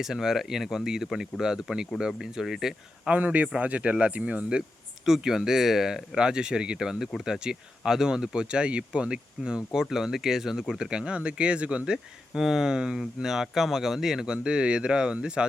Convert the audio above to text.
வேறு எனக்கு வந்து இது பண்ணி கொடு, அது பண்ணி கொடு அப்படின்னு சொல்லிட்டு அவனுடைய ப்ராஜெக்ட் எல்லாத்தையுமே வந்து தூக்கி வந்து ராஜேஸ்வரி கிட்ட வந்து கொடுத்தாச்சு. அதுவும் வந்து போச்சா. இப்போ வந்து கோர்ட்டில் வந்து கேஸ் வந்து கொடுத்துருக்காங்க. அந்த கேஸுக்கு வந்து அக்கா மக வந்து எனக்கு வந்து எதிராக வந்து.